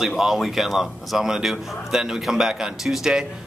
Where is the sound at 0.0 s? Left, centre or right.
Centre.